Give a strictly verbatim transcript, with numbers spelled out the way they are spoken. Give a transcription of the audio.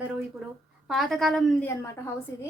ఇప్పుడు పాతకాలం ఉంది అనమాట హౌస్ ఇది.